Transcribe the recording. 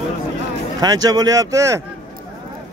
Qancha bo'lyapti?